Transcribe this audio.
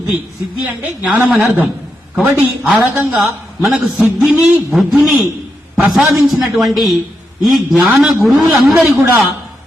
సిద్ధి అంటే జ్ఞానం అని అర్థం. కాబట్టి ఆ రకంగా మనకు సిద్ధిని బుద్ధిని ప్రసాదించినటువంటి ఈ జ్ఞాన గురువులందరి కూడా.